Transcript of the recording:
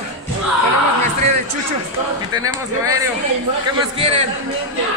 Tenemos maestría de Chucho y tenemos lo aéreo. ¿Qué más quieren?